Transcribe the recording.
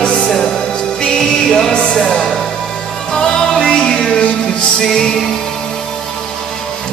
Yourself, be yourself, only you could see.